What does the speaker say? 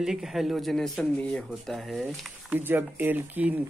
halogenation में ये होता है कि जब एल्कीन